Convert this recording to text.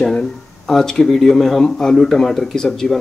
Channel. आज की video में हम आलू टमाटर की सब्जी।